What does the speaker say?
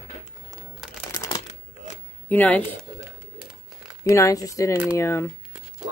You not interested in the?